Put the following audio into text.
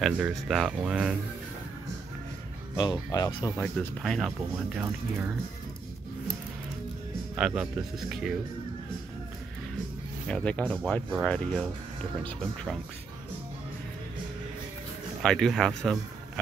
And there's that one. Oh, I also like this pineapple one down here. I thought this is cute. Yeah, they got a wide variety of different swim trunks. I do have some.